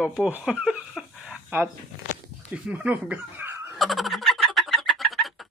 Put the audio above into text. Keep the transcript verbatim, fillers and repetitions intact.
Opo. At Chief Manuga.